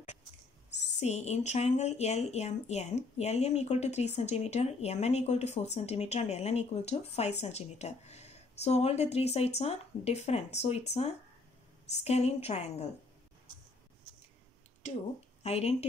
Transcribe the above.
See, in triangle LMN, LM equal to 3 cm, MN equal to 4 cm and LN equal to 5 cm. So all the three sides are different. So it's a scalene triangle. 2. Identify.